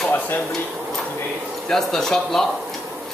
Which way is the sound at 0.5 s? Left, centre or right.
Centre.